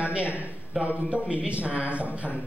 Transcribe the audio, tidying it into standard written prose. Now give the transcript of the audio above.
นั้นเนี่ยเราจึงต้องมีวิชาสำคัญ